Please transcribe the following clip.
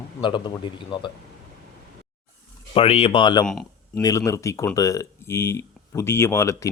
നടന്നുകൊണ്ടിരിക്കുന്നത്. പഴയ പാലം നിലനിർത്തിക്കൊണ്ട് ഈ പുതിയ പാലത്തിന്.